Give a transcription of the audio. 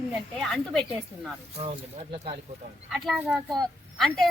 అంటే అంటు పెట్టేస్తున్నారు. అవును, అట్లా కాలిపోతా ఉంది. అట్లాగా అంటే.